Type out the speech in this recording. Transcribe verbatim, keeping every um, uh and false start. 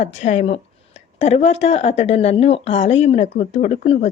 అధ్యాయము. తరువాత అతడు నన్ను ఆలయమునకు తోడుకుని.